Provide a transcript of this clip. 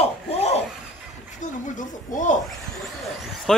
고! 피도 눈물도 없어. 고!